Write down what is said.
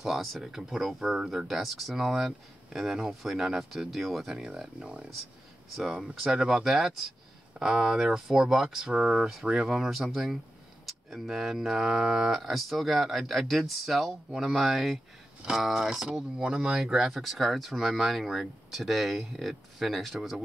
Cloths that it can put over their desks and all that, and then hopefully not have to deal with any of that noise. So I'm excited about that. They were $4 for three of them or something. And then I still got, I did sell one of my, I sold one of my graphics cards for my mining rig today. It finished. It was a